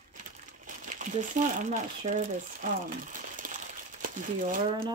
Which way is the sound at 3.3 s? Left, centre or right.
Right.